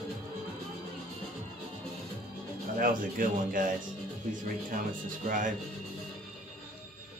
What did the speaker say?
Oh, that was a good one, guys. Please rate, comment, subscribe.